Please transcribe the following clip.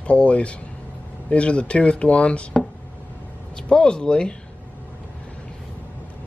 Pulleys. These are the toothed ones. Supposedly,